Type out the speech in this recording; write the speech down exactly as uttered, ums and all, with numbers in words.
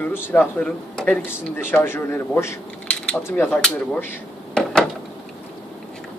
Silahların her ikisinin de şarjörleri boş. Atım yatakları boş.